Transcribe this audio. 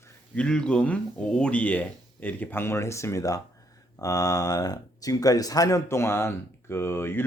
율금 오리에 이렇게 방문을 했습니다. 지금까지 4년 동안 그